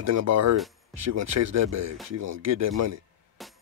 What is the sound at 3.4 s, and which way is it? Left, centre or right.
Music, centre.